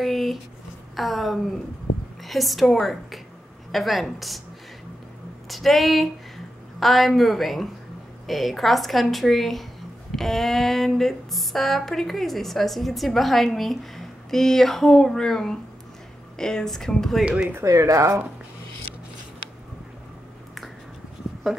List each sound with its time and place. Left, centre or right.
0.0 s a sound: centre
0.9 s speech: centre
5.5 s a woman's voice: centre
17.6 s speech: right